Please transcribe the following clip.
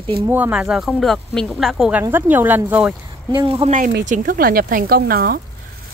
Tìm mua mà giờ không được. Mình cũng đã cố gắng rất nhiều lần rồi, nhưng hôm nay mới chính thức là nhập thành công nó.